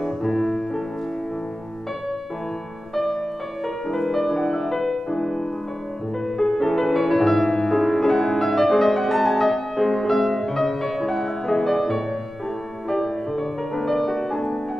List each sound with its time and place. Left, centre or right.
0.0 s music: centre
3.6 s music: centre